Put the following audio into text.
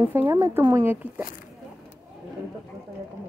Enséñame tu muñequita.